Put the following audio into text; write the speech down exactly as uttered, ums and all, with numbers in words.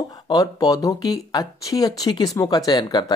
और पौधों की अच्छी अच्छी किस्मों का चयन करता है।